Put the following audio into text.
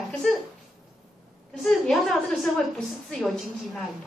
可是你要知道，这个社会不是自由经济那一。